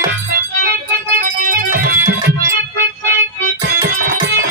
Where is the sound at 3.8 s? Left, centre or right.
Right.